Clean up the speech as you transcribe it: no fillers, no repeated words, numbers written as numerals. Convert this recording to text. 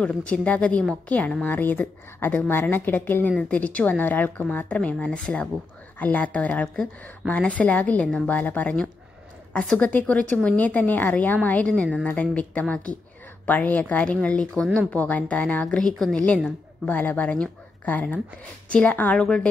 ചിന്താഗതിയുമൊക്കെയാണ് മാറിയത്. അത് മരണക്കിടക്കയിൽ നിന്ന് തിരിച്ചു വന്ന ഒരാൾക്ക് മാത്രമേ മനസ്സിലാകൂ, അല്ലാത്ത ഒരാൾക്ക് മനസ്സിലാകില്ലെന്നും ബാല പറഞ്ഞു. അസുഖത്തെക്കുറിച്ച് മുന്നേ തന്നെ അറിയാമായിരുന്നെന്നും നടൻ വ്യക്തമാക്കി. പഴയ കാര്യങ്ങളിലേക്കൊന്നും പോകാൻ താൻ ആഗ്രഹിക്കുന്നില്ലെന്നും ബാല പറഞ്ഞു. കാരണം ചില ആളുകളുടെ